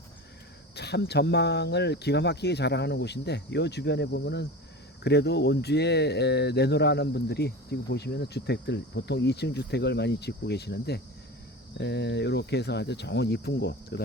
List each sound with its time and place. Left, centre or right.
0.8 s speech: left